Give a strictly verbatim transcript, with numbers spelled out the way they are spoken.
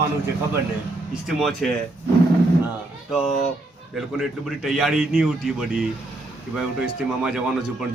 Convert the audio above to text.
છે ખબર ને, ઇજ્તિમો છે. હા, તો એ લોકોને એટલી બધી તૈયારી નહીં હોતી બધી કે ભાઈ, હું તો ઇજ્તિમામાં જવાનો છું, પણ.